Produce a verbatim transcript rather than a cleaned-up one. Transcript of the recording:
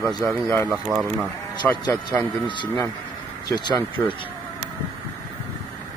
Kəlbəcərin yaylaqlarına, Çaykənd kəndinin içindən keçən köç.